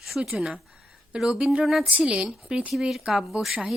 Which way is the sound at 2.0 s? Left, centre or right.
Right.